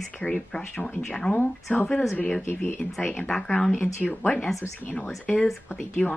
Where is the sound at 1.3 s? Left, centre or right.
Left.